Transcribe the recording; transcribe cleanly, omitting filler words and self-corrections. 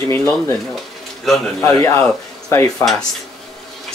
You mean London? London, yeah. Oh yeah, oh, it's very fast.